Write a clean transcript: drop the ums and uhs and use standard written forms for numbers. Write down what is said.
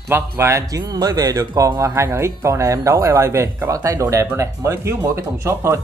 Vâng, và em Chiến mới về được con 2000X, con này em đấu eBay về, các bác thấy đồ đẹp luôn này, mới thiếu mỗi cái thùng xốp thôi.